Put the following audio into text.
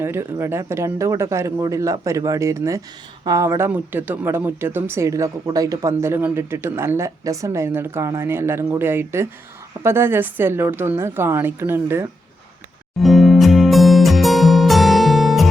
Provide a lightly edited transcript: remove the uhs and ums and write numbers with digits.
ഒരു ഇവിടെ അപ്പോൾ രണ്ട് കൂട്ടക്കാരും കൂടിയുള്ള പരിപാടിയായിരുന്നു. അവിടെ മുറ്റത്തും ഇവിടെ മുറ്റത്തും സൈഡിലൊക്കെ കൂടായിട്ട് പന്തലും കണ്ടിട്ടിട്ട് നല്ല രസമുണ്ടായിരുന്നു കാണാൻ എല്ലാവരും കൂടി ആയിട്ട്. അപ്പോൾ അതാ ജസ്റ്റ് എല്ലായിടത്തും ഒന്ന് കാണിക്കണുണ്ട്.